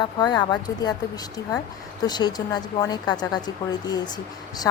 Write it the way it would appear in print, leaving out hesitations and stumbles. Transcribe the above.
হয়, আবার যদি এত বৃষ্টি হয়, তো সেই জন্য আজকে অনেক কাছাকাছি করে দিয়েছি।